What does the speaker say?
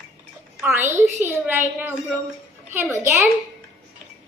Are you sure right now, bro? Him again?